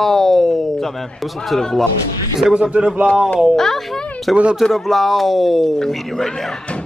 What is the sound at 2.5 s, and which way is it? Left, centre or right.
Speech, right.